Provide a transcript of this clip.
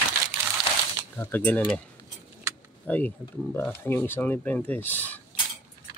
Tatagalan eh. Ay, natumba yung isang Nepenthes.